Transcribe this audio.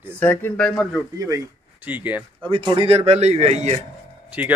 Second timer जोटी है भाई। ठीक है। अभी थोड़ी देर पहले ही आई है। ठीक है।